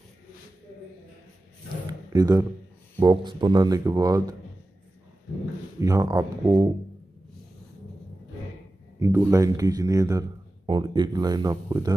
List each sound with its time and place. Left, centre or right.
1.9 s a sound: centre
3.0 s speech: centre
5.8 s speech: centre
9.0 s speech: centre